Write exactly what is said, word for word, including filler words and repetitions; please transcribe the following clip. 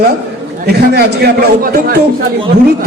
এখানে আজকে আমরা অত্যন্ত গুরুত্ব।